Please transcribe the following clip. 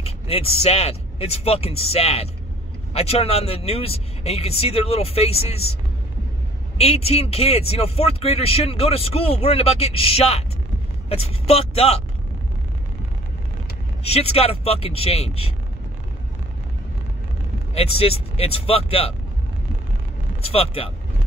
It's sad. It's fucking sad. I turn on the news and you can see their little faces. 18 kids, you know, fourth graders shouldn't go to school worrying about getting shot. That's fucked up. Shit's gotta fucking change. It's fucked up. It's fucked up.